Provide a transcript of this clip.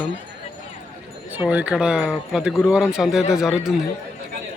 So ఇక్కడ ప్రతి గురువారం సంత అయితే జరుగుతుంది.